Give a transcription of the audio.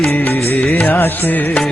আসে।